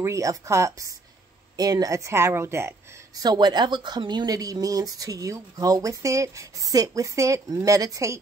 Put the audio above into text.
Three of Cups in a tarot deck. So whatever community means to you, go with it, sit with it, meditate.